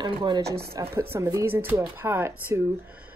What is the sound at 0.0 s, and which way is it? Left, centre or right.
Speech, right.